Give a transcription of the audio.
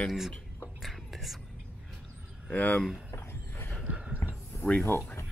And rehook.